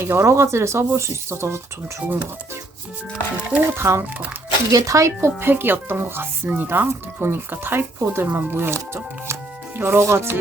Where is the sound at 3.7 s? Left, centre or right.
Right.